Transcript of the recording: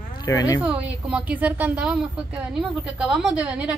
Que venimos. Eso, y como aquí cerca andábamos fue que venimos, porque acabamos de venir.